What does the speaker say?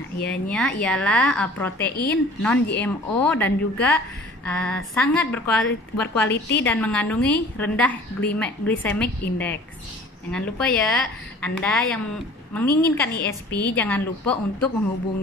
Ianya ialah protein non-GMO dan juga sangat berkualiti dan mengandungi rendah glycemic index. Jangan lupa ya, anda yang menginginkan ESP jangan lupa untuk menghubungi.